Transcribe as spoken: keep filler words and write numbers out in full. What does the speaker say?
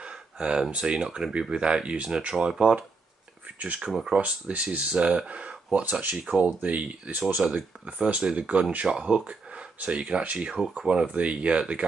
Um, so you're not gonna be without using a tripod. If you just come across, this is uh, what's actually called the, it's also the, the firstly the gunshot hook, so you can actually hook one of the uh, the